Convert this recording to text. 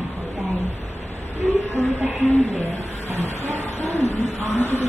Please hold the handrail and step firmly onto the